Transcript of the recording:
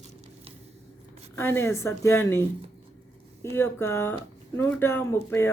అనే సత్యాన్ని ఈ యొక్క 130.